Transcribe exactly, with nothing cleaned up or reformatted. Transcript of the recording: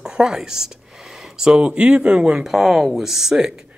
Christ. So even when Paul was sick,